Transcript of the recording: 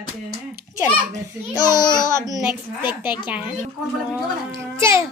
चलो तो अब नेक्स्ट देखते हैं क्या है। चलो।